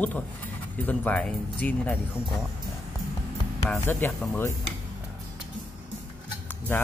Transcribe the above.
Thôi, chứ còn vải jean như này thì không có. Màng rất đẹp và mới. Giá.